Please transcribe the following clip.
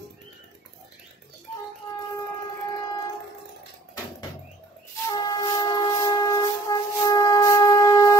(no speech)